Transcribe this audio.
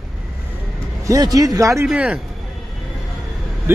ये चीज गाड़ी में है।